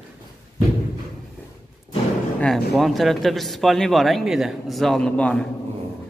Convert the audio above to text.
Ha, bu tarafda bir spalni bor, bu yerda zalni boni.